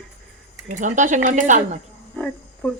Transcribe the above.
మీరు సంతోషంగా ఉంటే చాలు నాకు. నాకు.